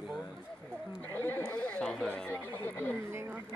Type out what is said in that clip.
翻去啦。嗯，應該。